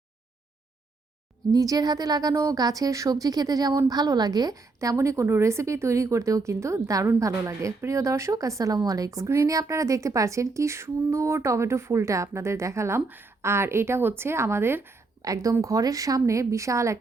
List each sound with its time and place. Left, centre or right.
1.5 s a woman's voice: right
2.6 s a woman's voice: right
4.5 s speech: right
13.1 s a woman's voice: right
15.2 s a woman's voice: right